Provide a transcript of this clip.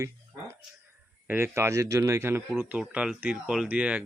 এই যে কাজের জন্য এখানে পুরো টোটাল তিরপল দিয়ে।